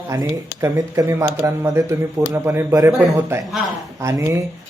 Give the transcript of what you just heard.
आणि कमीत कमी मात्रांमध्ये तुम्ही पूर्णपणे बरे पण होत आहे. आणि.